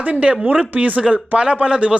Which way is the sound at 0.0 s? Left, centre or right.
Right.